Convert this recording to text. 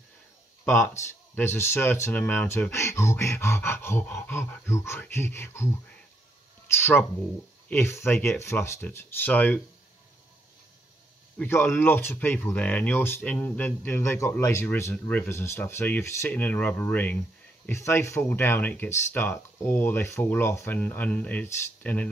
but there's a certain amount of trouble if they get flustered. So we've got a lot of people there, and they've got lazy rivers and stuff. So you're sitting in a rubber ring. If they fall down, it gets stuck, or they fall off, and